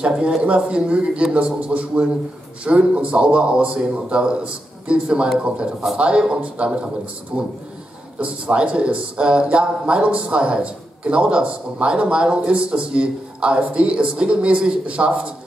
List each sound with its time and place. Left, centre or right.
0.0 s a man's voice: centre
8.2 s speech: right